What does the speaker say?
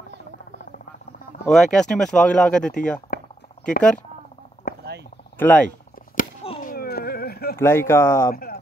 वो है कैसनी मिसवाक ला के दी है। किकर कलाई, कलाई का।